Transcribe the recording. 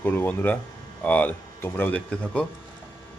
করবো বন্ধুরা, আর তোমরাও দেখতে থাকো।